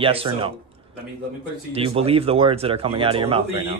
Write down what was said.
Yes or no? Let me put it to you. Do you believe the words that are coming out of your mouth right now?